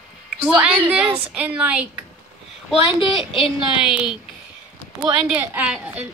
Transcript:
We'll end this in like, we'll end it at.